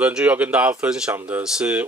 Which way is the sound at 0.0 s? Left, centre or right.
Centre.